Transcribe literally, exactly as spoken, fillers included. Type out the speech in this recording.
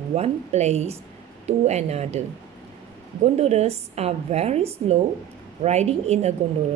One place to another. Gondolas are very slow. Riding in a gondola.